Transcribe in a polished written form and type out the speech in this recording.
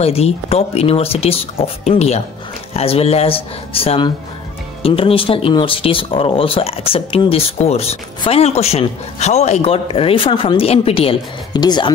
By the top universities of India, as well as some international universities are also accepting this course. Final question, how I got refund from the NPTEL? It is